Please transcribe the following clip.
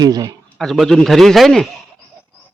જાય, આજુબાજુ ધરી જાય ને.